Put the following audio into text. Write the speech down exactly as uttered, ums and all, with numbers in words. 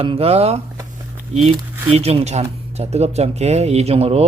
잔과 이, 이중잔. 자, 뜨겁지 않게 이중으로.